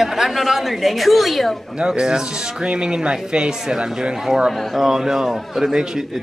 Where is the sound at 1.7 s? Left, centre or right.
Right.